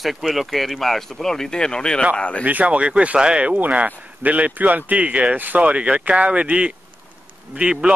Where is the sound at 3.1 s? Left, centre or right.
Right.